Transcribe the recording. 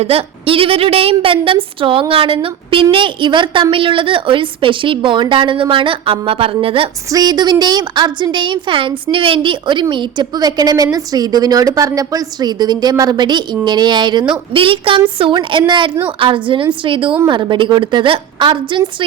ഇരുവരുടെയും ബന്ധം സ്ട്രോങ് ആണെന്നും പിന്നെ ഇവർ തമ്മിലുള്ളത് ഒരു സ്പെഷ്യൽ ബോണ്ടാണെന്നുമാണ് അമ്മ പറഞ്ഞത്. ശ്രീതുവിന്റെയും അർജുന്റെയും ഫാൻസിന് വേണ്ടി ഒരു മീറ്റപ്പ് വെക്കണമെന്ന് ശ്രീതുവിനോട് പറഞ്ഞപ്പോൾ ശ്രീതുവിന്റെ മറുപടി ഇങ്ങനെയായിരുന്നു: "Will come soon" എന്നായിരുന്നു അർജുനും ശ്രീതുവും മറുപടി കൊടുത്തത്. അർജുൻ.